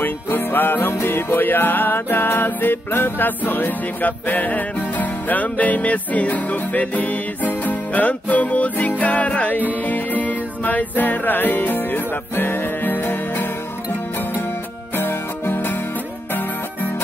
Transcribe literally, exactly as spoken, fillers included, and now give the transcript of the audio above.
Muitos falam de boiadas e plantações de café. Também me sinto feliz, canto música raiz, mas é raízes da fé.